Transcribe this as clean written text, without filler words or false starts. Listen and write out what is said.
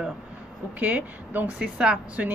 Ok, donc c'est ça, ce.